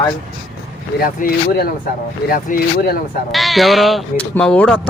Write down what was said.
మీరు అసలు ఏ ఊరు వెళ్ళాలి సార్? మీరు అసలు ఏ ఊరు వెళ్ళాలి సార్? ఎవరు? మా ఓడు.